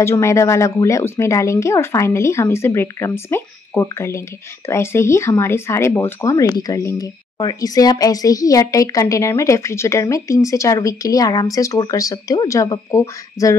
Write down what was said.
जो मैदा वाला घोल है उसमें डालेंगे और फाइनली हम इसे ब्रेड क्रम्स में कोट कर लेंगे। तो ऐसे ही हमारे सारे बॉल्स को हम रेडी कर लेंगे। और इसे आप ऐसे ही air tight container में रेफ्रिजरेटर में 3 से 4 वीक के लिए आराम से स्टोर कर सकते हो। जब आपको ज़रूरत।